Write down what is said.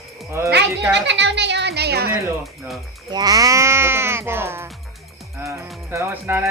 Oh, Nay, di ka tanaw na yun. Ayo. Jonel, oh. No. Yan. Oh. Ah, tanaw si nanay.